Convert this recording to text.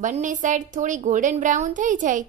બંને સાઈડ થોડી golden brown થઈ જાય.